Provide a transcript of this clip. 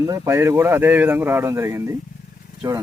పైరు కూడా అదే విధంగా రావడం జరిగింది. చూడండి.